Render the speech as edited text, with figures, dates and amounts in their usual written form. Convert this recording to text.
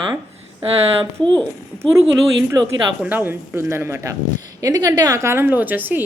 పురుగులు ఇంట్లోకి రాకుండా ఉంటుందన్నమాట. ఎందుకంటే ఆ కాలంలో వచ్చేసి.